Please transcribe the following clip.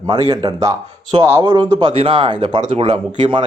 மணிகண்டன் தான். ஸோ அவர் வந்து பார்த்தீங்கன்னா இந்த படத்துக்குள்ள முக்கியமான